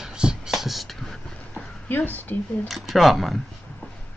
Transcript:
So stupid. You're stupid. Shut up, man.